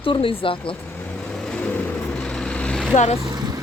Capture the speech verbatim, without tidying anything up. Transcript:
Культурний заклад. Зараз.